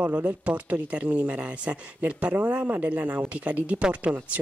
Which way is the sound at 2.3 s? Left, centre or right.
Right.